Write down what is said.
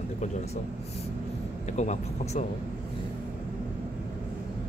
내 건 줄 알았어. 내 거 막 팍팍 써. 예.